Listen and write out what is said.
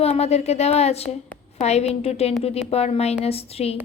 আমাদেরকে দেওয়া আছে 5 into 10 to the power minus 3।